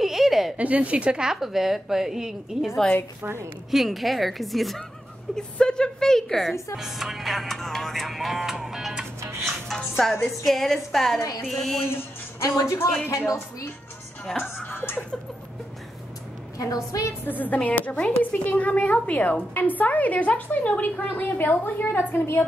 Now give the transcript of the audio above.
He ate it. And then she took half of it, but he's like, funny. He didn't care because he's such a faker. Sabes que eres para ti. And what'd you call it? Kendall Sweet? Yeah. Kendall Sweets, this is the manager, Brandy speaking. How may I help you? I'm sorry, there's actually nobody currently available here that's going to be able